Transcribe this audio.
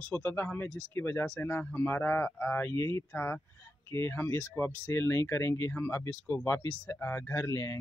होता था हमें, जिसकी वजह से ना हमारा यही था कि हम इसको अब सेल नहीं करेंगे, हम अब इसको वापस घर ले आएंगे।